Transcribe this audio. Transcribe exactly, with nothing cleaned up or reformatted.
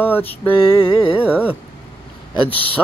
Touched me, and so.